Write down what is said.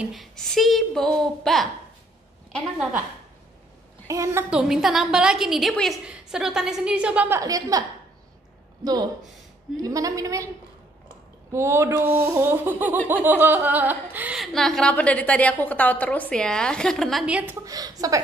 Si boba. Enak nggak, Kak? Enak tuh, minta nambah lagi nih. Dia punya sedotannya sendiri. Coba Mbak, lihat Mbak. Tuh, gimana minumnya? Waduh. Nah, kenapa dari tadi aku ketawa terus ya? Karena dia tuh sampai.